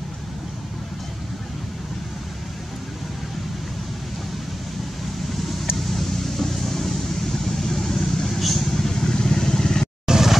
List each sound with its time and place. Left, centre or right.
5.9 s vehicle: centre
10.0 s vehicle: centre